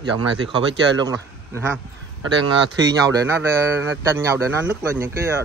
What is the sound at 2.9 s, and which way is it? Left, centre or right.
Speech, centre.